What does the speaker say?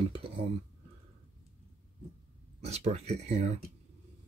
Put on this bracket here.